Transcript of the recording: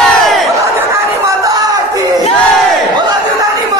बोलो जीवदानी माता की जय। बोलो जीवदानी।